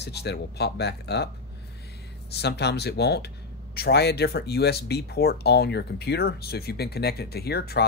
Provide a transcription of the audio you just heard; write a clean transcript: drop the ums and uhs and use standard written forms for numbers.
That it will pop back up. Sometimes it won't. Try a different USB port on your computer. So if you've been connected to here, try